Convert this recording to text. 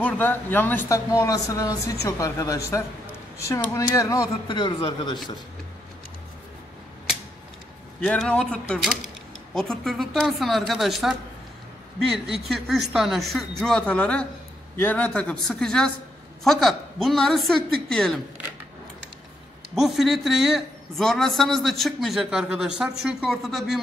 Burada yanlış takma olasılığınız hiç yok arkadaşlar. Şimdi bunu yerine oturtturuyoruz arkadaşlar. Yerine oturtturduk. Oturtturduktan sonra arkadaşlar 1, 2, 3 tane şu cuvataları yerine takıp sıkacağız. Fakat bunları söktük diyelim. Bu filtreyi zorlasanız da çıkmayacak arkadaşlar. Çünkü ortada bir